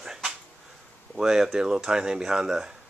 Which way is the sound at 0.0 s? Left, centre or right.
Centre.